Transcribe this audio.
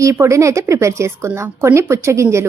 ఈ పొడిని అయితే ప్రిపేర్ చేసుకుందాం. కొన్ని పుచ్చగింజలు,